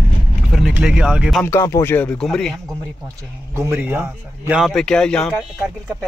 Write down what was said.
फिर निकलेगी आगे। हम कहाँ पहुँचे अभी? गुमरी। हम गुमरी पहुँचे हैं। गुमरी। यहाँ पे क्या है? यहाँ करगिल का।